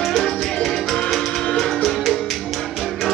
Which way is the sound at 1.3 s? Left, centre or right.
Centre.